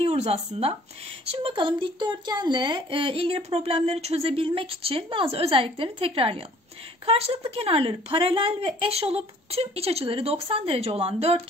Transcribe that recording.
Biliyoruz aslında. Şimdi bakalım dikdörtgenle ilgili problemleri çözebilmek için bazı özelliklerini tekrarlayalım. Karşılıklı kenarları paralel ve eş olup tüm iç açıları 90 derece olan dörtgen.